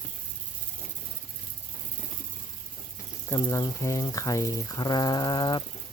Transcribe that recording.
กำลังแทงไข่ครับ